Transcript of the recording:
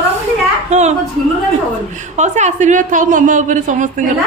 ହଁ, ସେ ଆଶୀର୍ବାଦ ଥାଉ ମାମା ଉପରେ ସମସ୍ତଙ୍କର।